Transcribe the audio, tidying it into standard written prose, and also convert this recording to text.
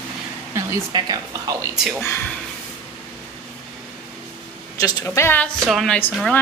And it leads back out of the hallway too. Just took a bath, so I'm nice and relaxed.